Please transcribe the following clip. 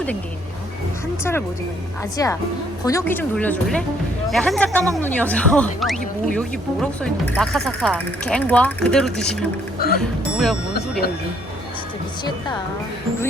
된 게 있네요. 한자를 못 읽네. 아지야, 번역기 좀 돌려줄래? 내가 한자 까막눈이어서. 이게 뭐 여기 뭐라고 써있는 거야? 나카사카 갱과 그대로 드시면. 뭐야, 뭔 소리야 이게. 진짜 미치겠다. 눈.